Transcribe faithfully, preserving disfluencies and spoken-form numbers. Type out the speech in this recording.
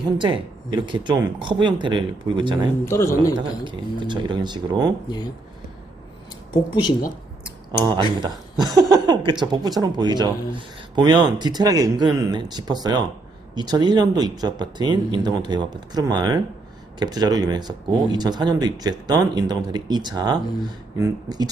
현재 이렇게 좀 커브 형태를 보이고 있잖아요. 음, 떨어졌네, 일단. 올라갔다가 이렇게 음. 그쵸, 이런 식으로. 예. 복부신가? 어, 아닙니다. 그쵸, 복부처럼 보이죠. 음. 보면 디테일하게 은근 짚었어요. 이천일 년도 입주 아파트인 음. 인덕원 더헤이브 아파트 푸른마을 갭투자로 유명했었고, 음. 이천사 년도 입주했던 인덕원 더헤이브 이 차, 음.